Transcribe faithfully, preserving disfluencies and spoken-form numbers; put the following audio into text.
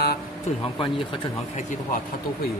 正常关机和正常开机的话，它都会有。